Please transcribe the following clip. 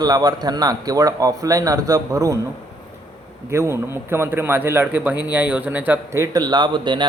लाभार्थ्यांना केवळ ऑफलाईन अर्ज भरून घेऊन मुख्यमंत्री माझी लाडकी बहीण या योजनेचा थेट लाभ देण्यात.